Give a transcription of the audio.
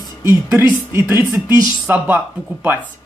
И 30 тысяч собак покупать.